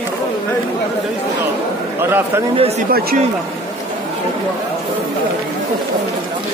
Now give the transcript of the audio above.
Рафтанӣ нести, ба чӣ?